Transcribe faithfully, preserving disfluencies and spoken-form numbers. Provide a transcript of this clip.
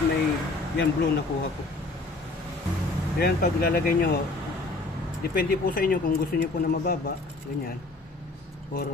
May yan blue nakuha ko. Ayan, pag lalagay nyo, depende po sa inyo kung gusto niyo po na mababa, ganyan. Or